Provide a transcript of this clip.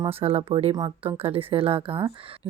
మసాలా పొడి మొత్తం కలిసేలాగా.